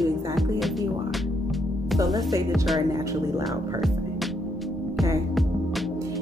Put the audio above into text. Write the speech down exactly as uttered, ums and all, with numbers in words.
Exactly as you are. So let's say that you're a naturally loud person, okay?